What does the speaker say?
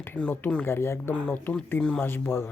নতুন গাড়ি, একদম নতুন, 3 মাস বয়স।